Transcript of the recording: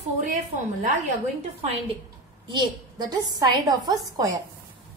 4A formula, you are going to find A, that is side of a square.